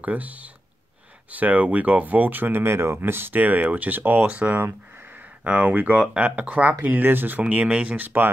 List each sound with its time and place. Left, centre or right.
0.0 s speech: right
2.6 s speech: right
3.3 s speech: right
5.4 s speech: right
5.9 s speech: right
6.5 s speech: right
7.9 s speech: right